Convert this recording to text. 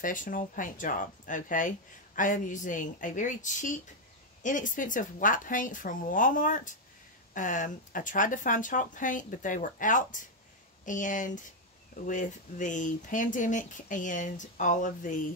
Professional paint job, okay? I am using a very cheap, inexpensive white paint from Walmart. I tried to find chalk paint, but they were out. And with the pandemic and all of the